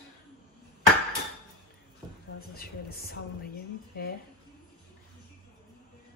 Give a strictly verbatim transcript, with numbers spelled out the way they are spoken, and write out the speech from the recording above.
Biraz da şöyle sallayayım ve.